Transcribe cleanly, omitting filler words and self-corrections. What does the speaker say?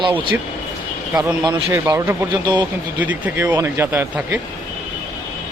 উচিত, কারণ মানুষের 12টা পর্যন্ত কিন্তু দুই দিক থেকেও অনেক যাতায়াত থাকে।